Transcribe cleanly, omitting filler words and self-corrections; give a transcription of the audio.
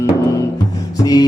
Shri.